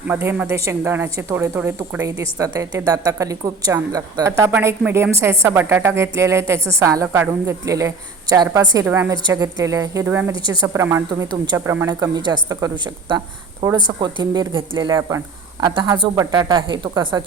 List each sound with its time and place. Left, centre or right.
0.1 s speech: centre